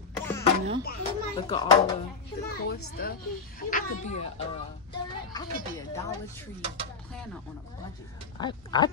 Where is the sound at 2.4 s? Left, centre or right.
Left.